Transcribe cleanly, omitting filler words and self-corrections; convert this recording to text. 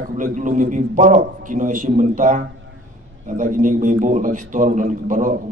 Khublei kyllum ïa phi baroh ki nongshim bynta. Nangta kine kiba ïa buh la ki stall don baroh.